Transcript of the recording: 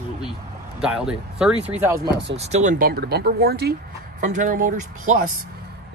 Absolutely dialed in. 33,000 miles, so it's still in bumper-to-bumper warranty from General Motors, plus